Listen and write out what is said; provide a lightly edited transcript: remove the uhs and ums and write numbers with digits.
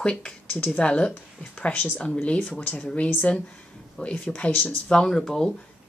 Quick to develop if pressure's unrelieved for whatever reason, or if your patient's vulnerable.